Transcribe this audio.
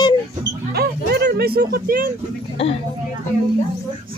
Ah, meron. May sukot yan.